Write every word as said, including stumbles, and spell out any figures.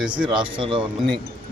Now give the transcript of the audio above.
చేసి రాష్ట్రంలో ఉన్న అన్ని.